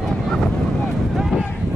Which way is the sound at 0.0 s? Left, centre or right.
Centre.